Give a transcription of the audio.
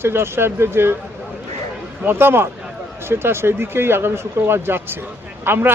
জজ সাহেবদের যে মতামত সেটা সেই দিকেই আগামী শুক্রবার যাচ্ছে। আমরা।